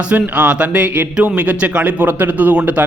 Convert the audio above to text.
അശ്വിൻ തന്റെ ഏറ്റവും മികച്ച കളി പുറത്തെടുത്തതുകൊണ്ട്.